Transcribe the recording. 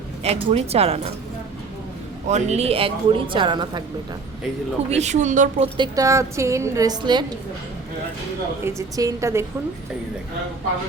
1 ভরি 4 আনা, অনলি 1 ভরি 4 আনা থাকবে এটা। এই যে খুবই সুন্দর প্রত্যেকটা চেইন ব্রেসলেট। এই যে চেইনটা দেখুন। এই যে দেখেন।